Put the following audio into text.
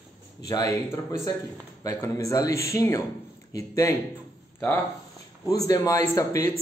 Já entra com esse aqui. Vai economizar lixinho e tempo, tá? Os demais tapetes.